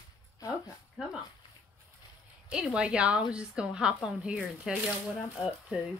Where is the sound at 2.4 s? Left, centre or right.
Centre.